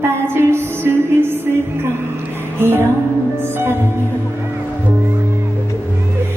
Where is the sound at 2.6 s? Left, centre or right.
Right.